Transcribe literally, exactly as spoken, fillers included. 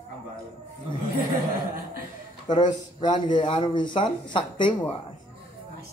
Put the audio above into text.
Terus kan nggih anu pisan sakti, Mas.